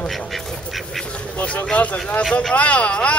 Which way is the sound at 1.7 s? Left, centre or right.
Left.